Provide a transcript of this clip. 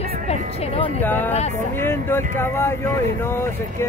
Percherones. Está comiendo el caballo y no se quiere.